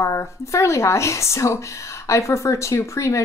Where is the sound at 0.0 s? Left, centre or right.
Left.